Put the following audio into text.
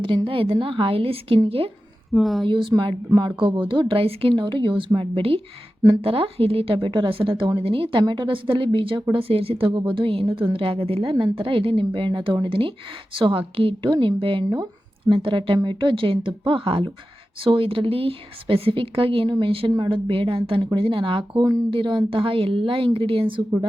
ಇದರಿಂದ ಇದನ್ನು ಆಯ್ಲಿ ಸ್ಕಿನ್ಗೆ ಯೂಸ್ ಮಾಡ್ಕೋಬೋದು. ಡ್ರೈ ಸ್ಕಿನ್ ಅವರು ಯೂಸ್ ಮಾಡಬೇಡಿ. ನಂತರ ಇಲ್ಲಿ ಟೊಮೆಟೊ ರಸನ ತೊಗೊಂಡಿದ್ದೀನಿ. ಟೊಮೆಟೊ ರಸದಲ್ಲಿ ಬೀಜ ಕೂಡ ಸೇರಿಸಿ ತೊಗೋಬೋದು, ಏನೂ ತೊಂದರೆ ಆಗೋದಿಲ್ಲ. ನಂತರ ಇಲ್ಲಿ ನಿಂಬೆಹಣ್ಣು ತೊಗೊಂಡಿದ್ದೀನಿ. ಸೊ ಅಕ್ಕಿ ಹಿಟ್ಟು, ನಿಂಬೆಹಣ್ಣು, ನಂತರ ಟೊಮೆಟೊ, ಜೇನುತುಪ್ಪ, ಹಾಲು. ಸೊ ಇದರಲ್ಲಿ ಸ್ಪೆಸಿಫಿಕ್ಕಾಗಿ ಏನು ಮೆನ್ಷನ್ ಮಾಡೋದು ಬೇಡ ಅಂತ ಅಂದ್ಕೊಂಡಿದ್ದೀನಿ. ನಾನು ಹಾಕೊಂಡಿರೋಂತಹ ಎಲ್ಲ ಇಂಗ್ರೀಡಿಯೆಂಟ್ಸು ಕೂಡ.